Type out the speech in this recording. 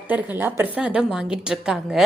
பக்தர்களா பிரசாதம் வாங்கிட்டு இருக்காங்க.